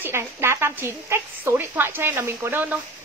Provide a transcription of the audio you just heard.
Chị này, đá 89 cách số điện thoại cho em là mình có đơn thôi.